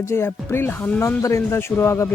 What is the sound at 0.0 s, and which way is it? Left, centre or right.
Speech, left.